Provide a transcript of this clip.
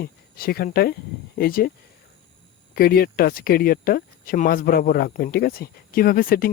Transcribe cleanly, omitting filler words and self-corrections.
সেখানটায় এই যে কেরিয়ারটা আছে, কেরিয়ারটা সে মাঝ বরাবর রাখবেন, ঠিক আছে। কীভাবে সেটিং।